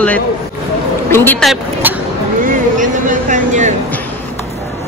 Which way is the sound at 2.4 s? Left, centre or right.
Right.